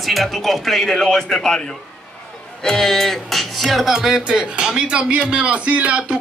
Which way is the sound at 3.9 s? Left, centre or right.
Centre.